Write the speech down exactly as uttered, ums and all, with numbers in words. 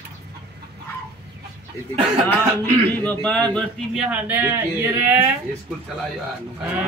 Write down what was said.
हाँ, ᱩᱱᱤ ᱵᱟᱵᱟ ᱵᱟᱹᱲᱛᱤ ᱢᱮᱭᱟ ᱦᱟᱸᱰᱮ ᱤᱭᱟᱹ ᱨᱮ। स्कूल चलायो।